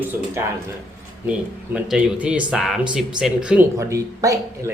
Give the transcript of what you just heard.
ศูนย์กลางนะนี่มันจะอยู่ที่ 30 เซนครึ่งพอดีเป๊ะเลย